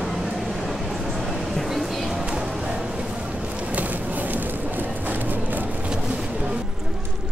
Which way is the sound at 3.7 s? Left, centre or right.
Right.